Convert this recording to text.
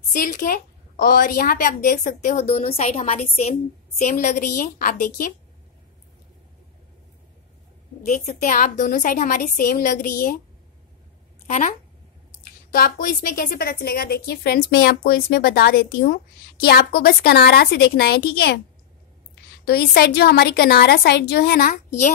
Silk है। और यहाँ पे आप देख सकते हो दोनों साइड हमारी सेम सेम लग रही है। आप देखिए, देख सकते हैं आप, दोनों साइड हमारी सेम लग रही है, है ना। तो आपको इसमें कैसे पता चलेगा, देखिए फ्रेंड्स मैं आपको इसमें बता देती हूँ कि आपको बस किनारा से देखना है, ठीक है। तो इस साइड जो हमारी किनारा साइड जो है ना, ये।